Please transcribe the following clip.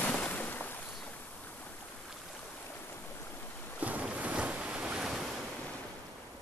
(no speech)